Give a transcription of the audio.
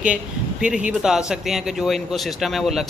के फिर ही बता सकते हैं कि जो इनको सिस्टम है वो लग।